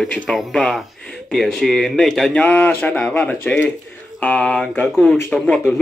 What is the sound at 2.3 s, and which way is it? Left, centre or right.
Speech, left.